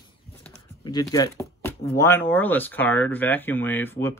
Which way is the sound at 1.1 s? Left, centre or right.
Centre.